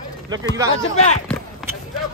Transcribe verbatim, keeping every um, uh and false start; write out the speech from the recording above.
Look at you got. Watch your back.